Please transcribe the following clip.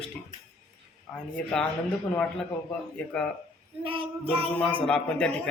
गोष्टी आणि एक आनंद पण वाटला का बाबा एका गरजू माणसाला आपण त्या ठिकाणी.